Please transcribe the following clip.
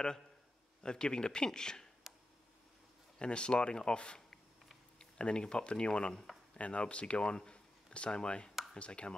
Of giving it a pinch and then sliding it off, and then you can pop the new one on, and they obviously go on the same way as they come